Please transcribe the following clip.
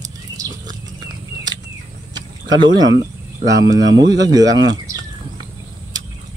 Cá đuối này là mình muối rất vừa ăn.